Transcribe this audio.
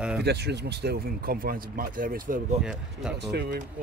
Pedestrians must stay within confines of marked areas. There we go. Yeah, that.